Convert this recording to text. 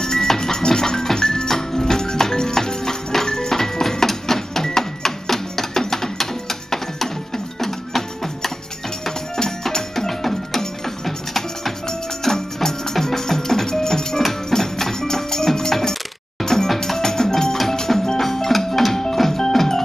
(no speech)